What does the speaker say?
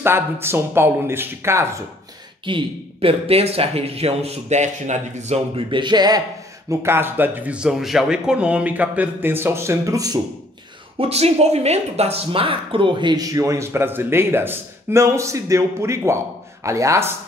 Estado de São Paulo, neste caso, que pertence à região sudeste na divisão do IBGE, no caso da divisão geoeconômica, pertence ao centro-sul. O desenvolvimento das macro-regiões brasileiras não se deu por igual. Aliás,